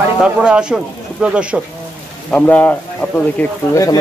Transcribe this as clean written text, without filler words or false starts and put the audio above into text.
তারপরে আসুন সুপ্রিয় দর্শক, আমরা আপনাদেরকে একটু দেখানোর।